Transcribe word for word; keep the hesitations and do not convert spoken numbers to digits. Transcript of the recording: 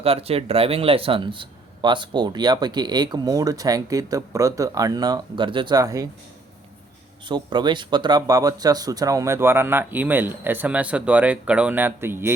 प्रकारचे driving licence, passport यापैकी एक मूळ छायांकित प्रत आणणं गरजेचं आहे. सो प्रवेशपत्राबाबतच्या सूचना उमेदवारांना email, S M एसद्वारे कळवण्यात येईल.